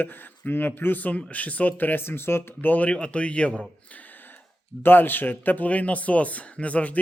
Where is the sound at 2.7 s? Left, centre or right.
Left.